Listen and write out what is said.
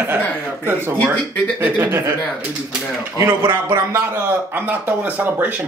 That's a work. It'll do for now. It'll do for now. You know, but I'm not throwing a celebration.